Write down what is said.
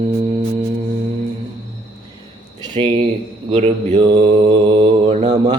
ஸ்ரீ குருப்யோ நம.